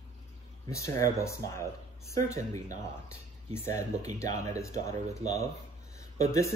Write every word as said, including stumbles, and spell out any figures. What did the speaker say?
Mister Arable smiled. Certainly not, he said, looking down at his daughter with love. But this